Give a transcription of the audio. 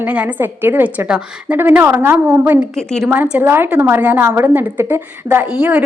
ഞാൻ സെറ്റ് ചെയ്ത് വെച്ചിട്ടോ. എന്നിട്ട് പിന്നെ ഉറങ്ങാൻ പോകുമ്പോൾ എനിക്ക് തീരുമാനം ചെറുതായിട്ടൊന്ന് മാറി. ഞാൻ അവിടെ നിന്ന് എടുത്തിട്ട് ഇതാ ഈ ഒരു